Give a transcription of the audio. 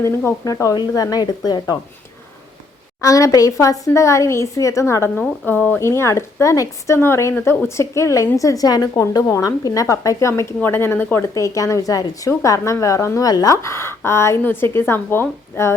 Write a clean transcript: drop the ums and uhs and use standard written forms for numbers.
ഇതിനും coconut oil തന്നെ എടുത്തു കേട്ടോ. അങ്ങനെ ബ്രേക്ക്ഫാസ്റ്റിന്റെ കാര്യം ഈസി ആയിട്ട് നടന്നു. ഇനി അടുത്ത നെക്സ്റ്റ് എന്ന് പറയുന്നത് ഉച്ചയ്ക്ക് ലഞ്ച് ഞാൻ കൊണ്ടുപോകണം. പിന്നെ പപ്പയ്ക്കും അമ്മയ്ക്കും കൂടെ ഞാനൊന്ന് കൊടുത്തേക്കാന്ന് വിചാരിച്ചു. കാരണം വേറൊന്നുമല്ല, ഇന്ന് ഉച്ചയ്ക്ക് സംഭവം.